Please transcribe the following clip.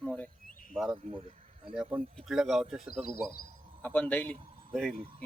मोरे. भारत मोरे. आणि आपण कुठल्या गावच्या शेतात उभा आहोत? आपण दैली. दहेली.